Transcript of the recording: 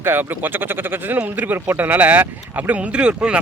அப்படியே கொச்ச கொச்ச கொச்ச கொச்சன்னு முந்திரி பருப்பு போட்டதுனால அப்படியே முந்திரி பருப்புலாம்.